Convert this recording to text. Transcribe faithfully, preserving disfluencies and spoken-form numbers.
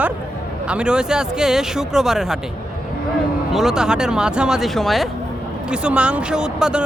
আমি রয়েছে আজকে শুক্রবারের হাটে, মূলত হাটের মাঝামাঝি সময়ে কিছু মাংস উৎপাদন।